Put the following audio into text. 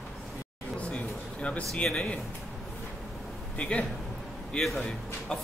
COH, यहाँ पे CN है ये, ठीक है, ये था ये। अब।